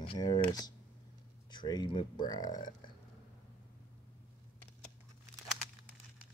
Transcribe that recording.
Harris, Trey McBride.